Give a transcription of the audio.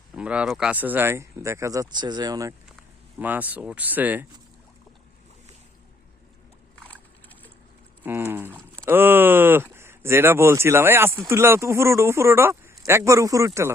আমরা আরো কাছে যাই, দেখা যাচ্ছে যে অনেক মাছ উঠছে। ও যেটা বলছিলাম, এই আস্তে তুললা, উপরে উঠো, উপরে উঠো, একবার উপরে উঠতে।